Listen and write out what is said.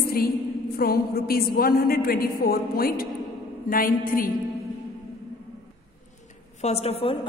3 from rupees 124.93. First of all,